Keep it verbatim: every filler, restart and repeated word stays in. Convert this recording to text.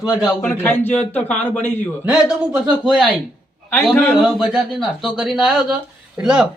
પણ જાવું એટલે. ખાઈને જોયો તો ખાવાનું બની ગયું. નહીં તો હું પછી ખોઈ આવી. આઈને ખાવાનું? બજારથી નાસ્તો કરીને આવ્યો તો એટલે.